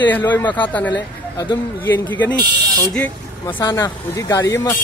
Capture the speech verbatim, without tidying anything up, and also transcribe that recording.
ꯂꯣꯏ ꯃꯈꯥ ꯇꯥꯅ ꯂꯩ ꯑꯗꯨꯝ ꯌꯦꯟꯈꯤꯒꯅꯤ। ꯍꯧꯖꯤꯛ ꯃꯁꯥꯅ ꯍꯧꯖꯤꯛ ꯒꯥꯔꯤ ꯑꯃ।